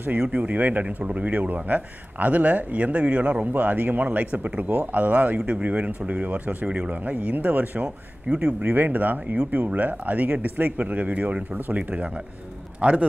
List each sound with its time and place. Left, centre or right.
0.0 s speech: right
3.5 s a man's voice: right